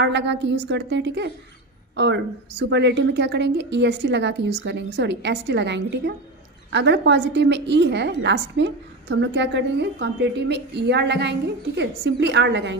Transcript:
लगा के यूज़ करते हैं, ठीक है। और सुपरलेटिव में क्या करेंगे, EST लगा के यूज़ करेंगे, सॉरी ST लगाएंगे, ठीक है। अगर पॉजिटिव में ई है लास्ट में तो हम लोग क्या करेंगे, कॉम्परेटिव में ER लगाएंगे, ठीक है, सिंपली are लगाएंगे।